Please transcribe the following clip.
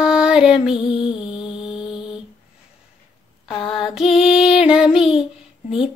ആകേണമേ.